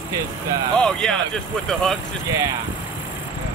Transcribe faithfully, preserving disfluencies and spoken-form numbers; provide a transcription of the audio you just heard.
His, uh, Oh yeah, hook. Just with the hooks. Just yeah.